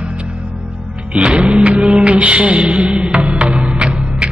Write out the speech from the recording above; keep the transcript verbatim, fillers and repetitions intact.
என் நிமிஷம்.